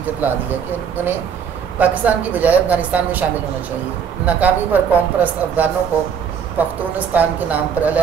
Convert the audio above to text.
जतला दिया कि उन्हें पाकिस्तान की बजाय अफ़गानिस्तान में शामिल होना चाहिए। नाकामी पर कौम परस्त अफ़गानों को पख्तूनिस्तान के नाम पर।